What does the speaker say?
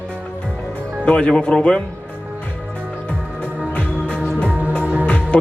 Давайте попробуем.